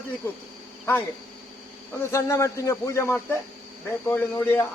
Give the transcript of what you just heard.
ಕೂತು ಹಾಗೆ ಒಂದು ಸಣ್ಣ ಮಟ್ಟಿಗೆ ಪೂಜೆ ಮಾಡ್ತೆ. ಬೇಕೋಳಿ ನೋಡಿ.